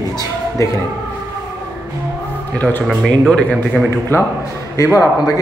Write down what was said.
দিয়েছি, দেখে নিন। এটা হচ্ছে আপনার মেইন ডোর, এখান থেকে আমি ঢুকলাম। এবার আপনাদেরকে